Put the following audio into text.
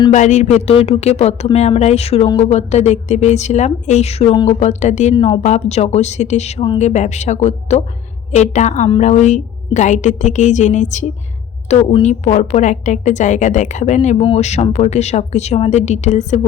বাড়ির ভেতরে ঢুকে প্রথমে আমরা এই সুড়ঙ্গ পথটা দেখতে পেয়েছিলাম। এই সুড়ঙ্গ পথটা দিয়ে নবাব জগৎ শেঠের সঙ্গে ব্যবসা করত, এটা আমরা ওই গাইডের থেকেই জেনেছি। তো উনি পরপর একটা একটা জায়গা দেখাবেন এবং ওর সম্পর্কে সব কিছু আমাদের ডিটেলসে।